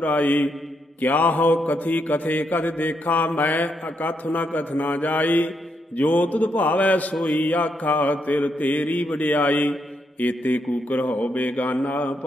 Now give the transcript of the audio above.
ਰਾਈ। ਕਿਆ ਹਉ ਕਥੀ ਕਥੇ ਕਥ ਦੇਖਾ, ਮੈਂ ਅਕਥ ਨ ਕਥਨਾ ਜਾਈ। ਜੋ ਤੁਧ ਭਾਵੈ ਸੋਈ ਆਖਾ, ਤਿਲ ਤੇਰੀ ਵਡਿਆਈ। ਏਤੇ ਕੂਕਰ ਹਉ ਬੇਗਾਨਾ।